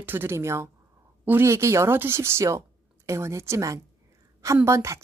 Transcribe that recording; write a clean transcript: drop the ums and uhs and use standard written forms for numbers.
두드리며 우리에게 열어주십시오 애원했지만 한 번.